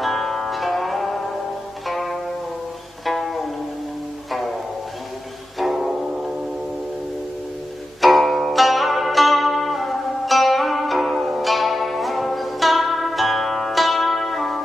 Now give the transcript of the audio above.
(no speech)